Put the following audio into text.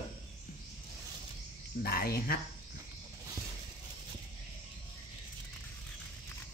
Đại Hách.